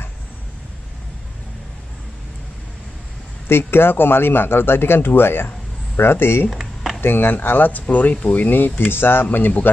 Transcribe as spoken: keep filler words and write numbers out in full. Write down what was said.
tiga koma lima, kalau tadi kan dua ya. Berarti dengan alat sepuluh ribu ini bisa menyembuhkan.